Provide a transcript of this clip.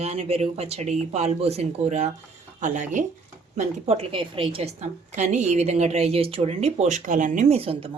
పెరుగు పచ్చడి, పాలు పోసిన కూర, అలాగే మనకి పొట్లకాయ ఫ్రై చేస్తాం. కానీ ఈ విధంగా ట్రై చేసి చూడండి, పోషకాలన్నీ మీ సొంతం.